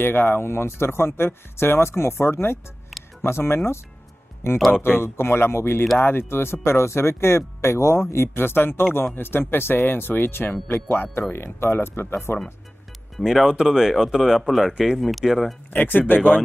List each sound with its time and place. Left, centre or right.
0.0 s speech: left
4.8 s speech: left
13.2 s speech: centre
14.7 s speech: centre
15.0 s speech: centre
15.7 s speech: left